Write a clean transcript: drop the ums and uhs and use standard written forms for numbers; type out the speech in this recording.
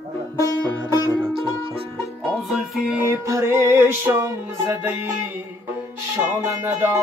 هنری دارد یا خاص. آن زلفی پریشان زده ای شانه.